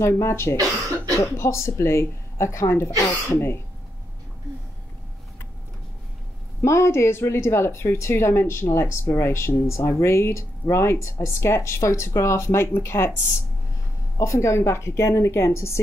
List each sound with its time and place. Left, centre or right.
0.0 s a woman's voice: left
6.6 s a woman's voice: left
14.1 s a woman's voice: left